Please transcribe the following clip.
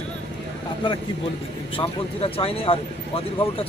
আপনারা কি বলবেন? বামপন্থীরা চায়নি। আর অধীরবাবুর কাছে।